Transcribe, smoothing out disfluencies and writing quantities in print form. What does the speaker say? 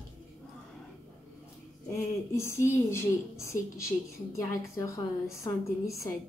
Et ici, j'ai écrit directeur Saint-Denis.